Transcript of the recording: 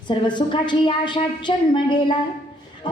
सर्व सुखाची आशा जन्म गेला.